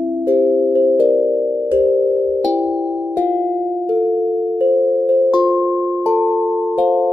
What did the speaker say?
(no speech)